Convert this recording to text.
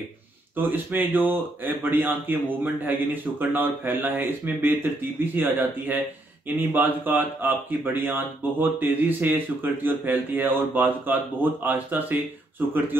तो इसमें जो बड़ी आंत की मूवमेंट है, यानी सुकड़ना और फैलना है, इसमें बेतरतीबी सी आ जाती है। यानी बाज़ औक़ात आपकी बड़ी आंत बहुत तेज़ी से सुकड़ती और फैलती है और बाज़ औक़ात बहुत आहिस्ता से सुकड़ती।